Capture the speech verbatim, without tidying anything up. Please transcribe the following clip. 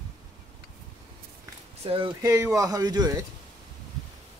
So here you are how you do it.